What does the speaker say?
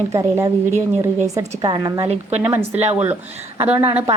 എനിക്കറിയില്ല. ആ വീഡിയോ ഇനി റിവേഴ്സ് അടിച്ച് കാണണം, എന്നാലും എനിക്ക് തന്നെ മനസ്സിലാവുള്ളൂ. അതുകൊണ്ടാണ്.